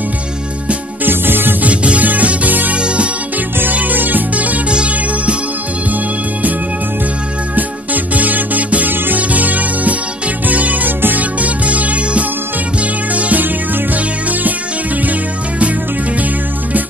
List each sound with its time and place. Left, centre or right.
1.0 s music: right
1.6 s music: right
2.0 s music: right
2.7 s music: right
3.7 s music: right
4.6 s music: right
7.5 s music: right
8.9 s music: right
9.3 s music: right